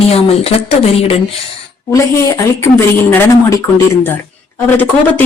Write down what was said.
இரத்த வெறியுடன் உலகையே அழிக்கும் வெறியில் நடனமாடிக் கொண்டிருந்தார். அவரது கோபத்தை